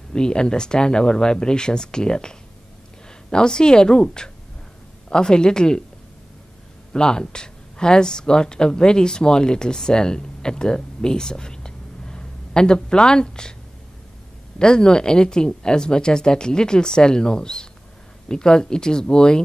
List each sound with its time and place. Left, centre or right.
0.1 s speech: left
6.9 s speech: centre
14.6 s speech: centre